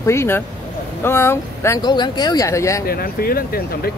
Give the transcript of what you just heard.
Phí nữa, đúng không? Đang cố gắng kéo dài thời gian. Tiền án phí lẫn tiền thẩm định.